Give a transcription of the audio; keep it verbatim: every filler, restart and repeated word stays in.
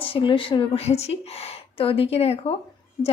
সেগুলো শুরু করেছি। তো ওদিকে দেখো।